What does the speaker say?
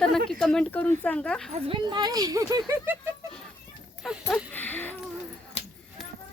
तर नक्की कमेंट करून सांगा. हसबंड नाही.